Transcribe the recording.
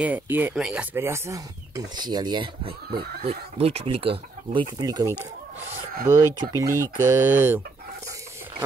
E mega sperioasă. Și el e. Hai, băi, băi, băi, ciupilică, băi, ciupilică mic. Băi, ciupilică.